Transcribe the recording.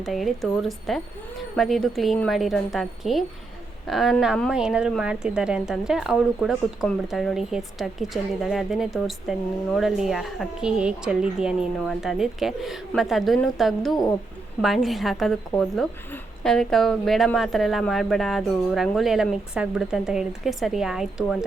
ಅಂತ ಹೇಳಿ ತೋರಿಸ್ದೆ. ಮತ್ತು ಇದು ಕ್ಲೀನ್ ಮಾಡಿರೋಂಥ ಅಕ್ಕಿ. ಅಮ್ಮ ಏನಾದರೂ ಮಾಡ್ತಿದ್ದಾರೆ ಅಂತಂದರೆ ಅವಳು ಕೂಡ ಕುತ್ಕೊಂಡ್ಬಿಡ್ತಾಳೆ. ನೋಡಿ ಎಷ್ಟು ಅಕ್ಕಿ ಚೆಲ್ಲಿದ್ದಾಳೆ, ಅದನ್ನೇ ತೋರಿಸ್ದೆ, ನೀನು ನೋಡಲ್ಲಿ ಅಕ್ಕಿ ಹೇಗೆ ಚೆಲ್ಲಿದ್ಯಾ ನೀನು ಅಂತ ಅಂದಿದ್ದಕ್ಕೆ ಮತ್ತು ಅದನ್ನು ತೆಗೆದು ಬಾಣಲೇಲಿ ಹಾಕೋದಕ್ಕೆ ಹೋದ್ಲು. ಅದಕ್ಕೆ ಬೇಡಮ್ಮ ಆ ಥರ ಎಲ್ಲ ಮಾಡಬೇಡ, ಅದು ರಂಗೋಲಿ ಎಲ್ಲ ಮಿಕ್ಸ್ ಆಗಿಬಿಡುತ್ತೆ ಅಂತ ಹೇಳಿದ್ದಕ್ಕೆ ಸರಿ ಆಯಿತು ಅಂತ.